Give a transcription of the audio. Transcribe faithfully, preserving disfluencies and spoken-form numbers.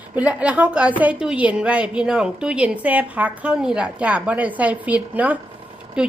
แล้วแล้วเฮาก็เอาใส่ตู้เย็นไว้พี่น้อง ตู้เย็นแช่ผักเข้านี่ล่ะจ้าบ่ได้ใส่ฟิตเนาะ ตู้